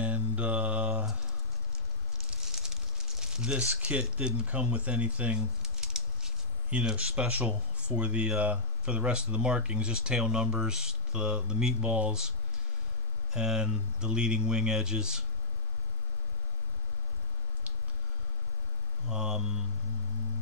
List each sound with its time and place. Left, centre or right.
0.0 s mantra: right
2.6 s crumpling: centre
4.0 s speech: centre
5.4 s a sound: centre
7.5 s speech: centre
13.3 s speech: centre
19.0 s speech: centre